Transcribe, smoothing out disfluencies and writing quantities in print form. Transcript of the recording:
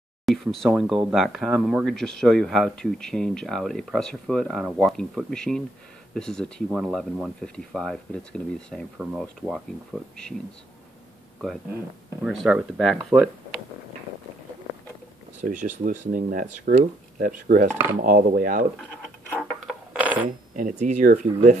From sewinggold.com, and we're going to just show you how to change out a presser foot on a walking foot machine. This is a T111 155, but it's going to be the same for most walking foot machines. Go ahead. We're going to start with the back foot. So he's just loosening that screw. That screw has to come all the way out. Okay, and it's easier if you lift